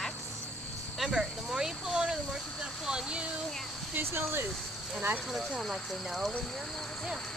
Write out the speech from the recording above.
Remember, the more you pull on her, the more she's going to pull on you. Yeah. Who's going to lose? And I told her too, I'm like, they know when you're mad. Yeah.